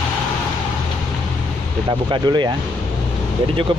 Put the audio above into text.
Kita buka dulu ya. Jadi cukup.